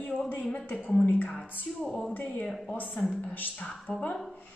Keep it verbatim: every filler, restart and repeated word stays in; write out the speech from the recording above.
I ovde imate komunikaciju, ovde je osam štapova.